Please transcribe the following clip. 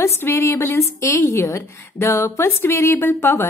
First variable is a here. The first variable power.